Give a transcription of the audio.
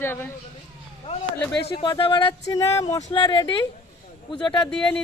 যাবে। তাহলে বেশি কথা বাড়াচ্ছি না, মশলা রেডি, পুজোটা দিয়ে নি।